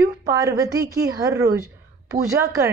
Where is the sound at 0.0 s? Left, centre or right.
Centre.